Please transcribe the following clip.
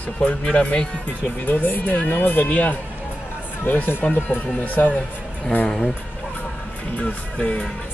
Se fue a vivir a México y se olvidó de ella y nada más venía de vez en cuando por su mesada. Ajá. Y.